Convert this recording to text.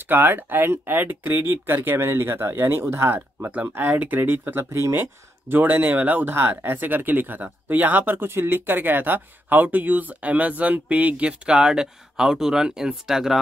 Card and add credit करके मैंने लिखा था, यानी उधार, मतलब एड क्रेडिट मतलब फ्री में जोड़ने वाला उधार, ऐसे करके लिखा था। तो यहाँ पर कुछ लिख करके आया था, how to use Amazon Pay gift card, how to run Instagram।